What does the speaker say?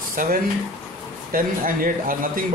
7, 10 and 8 are nothing.